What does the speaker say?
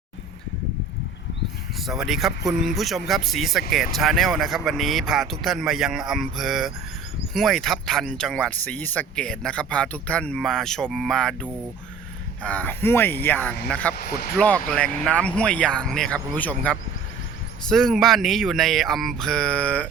สวัสดีครับคุณผู้ชมครับศรีสะเกษ Channel นะครับ วันนี้พาทุกท่านมายังอำเภอ ห้วยทับทันจังหวัดศรีสะเกษนะครับ พาทุกท่านมาชมมาดู ห้วยยางนะครับ ขุดลอกแหล่งน้ำห้วยยางเนี่ยครับคุณผู้ชมครับ ซึ่งบ้านนี้อยู่ในอำเภอ